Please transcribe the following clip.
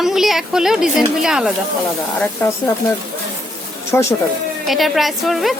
দামগুলি এক হলেও ডিজাইনগুলি আলাদা। আলাদা। আর একটা আছে আপনার 600 টাকা। এটার প্রাইস পড়বে।